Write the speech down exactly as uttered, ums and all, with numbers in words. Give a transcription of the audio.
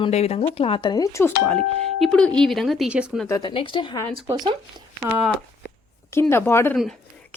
ఉండే విధంగా క్లాత్ అనేది చూసుకోవాలి. ఇప్పుడు ఈ విధంగా తీసేసుకున్న తర్వాత నెక్స్ట్ హ్యాండ్స్ కోసం కింద బార్డర్.